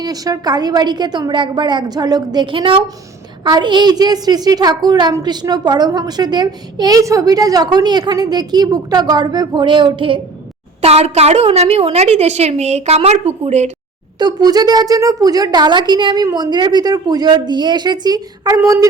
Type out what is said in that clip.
দক্ষিণেশ্বর কালীবাড়িকে তোমরা একবার এক ঝলক দেখে নাও। আর এই যে শ্রী শ্রী ঠাকুর রামকৃষ্ণ পরমহংসদেব, এই ছবিটা যখনই এখানে দেখি বুকটা গর্বে ভরে ওঠে। তার কারণ আমি ওনারই দেশের মেয়ে, কামারপুকুরের। তো পুজো দেওয়ার জন্য পুজোর ডালা কিনে আমি মন্দিরের ভিতর পুজো দিয়ে এসেছি। আর মন্দির।